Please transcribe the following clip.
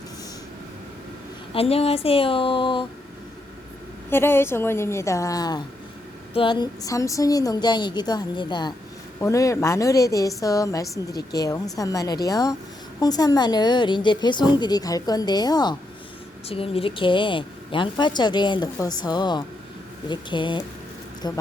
안녕하세요. 헤라의 정원입니다. 또한 삼순이 농장이기도 합니다. 오늘 마늘에 대해서 말씀드릴게요. 홍산마늘이요. 홍산마늘 이제 배송들이 갈 건데요. 지금 이렇게 양파자루에 넣어서 이렇게 그